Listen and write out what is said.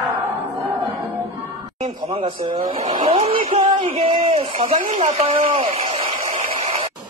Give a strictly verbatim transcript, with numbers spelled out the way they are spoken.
도망갔어요. 뭡니까 이게? 사장님 나빠요.